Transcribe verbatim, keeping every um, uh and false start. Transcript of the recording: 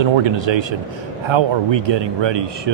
An organization, how are we getting ready should